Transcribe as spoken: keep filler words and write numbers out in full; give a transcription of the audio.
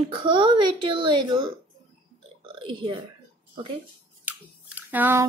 Curve it a little here. Okay. Now.